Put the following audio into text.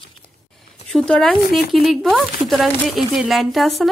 সুতরাং দিয়ে কি লিখবো? সুতরাং দিয়ে এই যে লাইনটা আছে না।